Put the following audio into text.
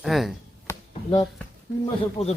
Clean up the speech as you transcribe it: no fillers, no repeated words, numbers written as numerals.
হ্যাঁ। 3 মাসের প্রজেক্ট।